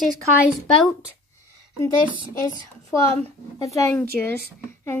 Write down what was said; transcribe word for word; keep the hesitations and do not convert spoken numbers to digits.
This is Kai's boat, and this is from Avengers. And